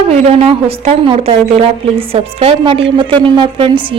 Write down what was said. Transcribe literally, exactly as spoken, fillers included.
ವಿಡಿಯೋನ ಹೊಸದಾಗಿ ನೋಡ್ತಾ ಇದ್ದೀರಾ, ಪ್ಲೀಸ್ ಸಬ್ಸ್ಕ್ರೈಬ್ ಮಾಡಿ ಮತ್ತು ನಿಮ್ಮ ಫ್ರೆಂಡ್ಸ್.